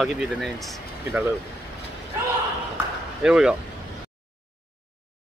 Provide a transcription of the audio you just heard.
I'll give you the names in a little bit. Here we go.